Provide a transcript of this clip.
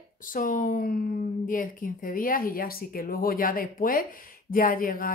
Son 10-15 días y ya sí que luego ya después ya llega.